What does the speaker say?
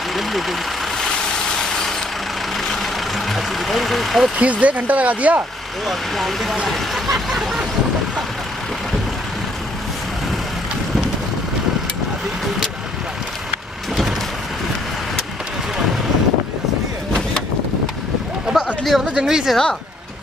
अब खींच दे, घंटा लगा दिया। अब असली मतलब जंगली से था।